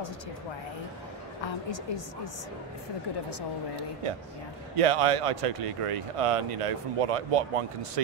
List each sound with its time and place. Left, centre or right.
4.7 s speech: right